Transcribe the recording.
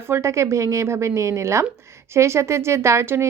ফলটাকে ভেঙে এভাবে নিয়ে নিলাম। সেই সাথে যে দারচিনি।